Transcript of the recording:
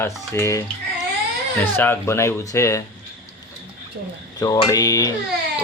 છે ને શાક બનાવ્યું છે ચોળી.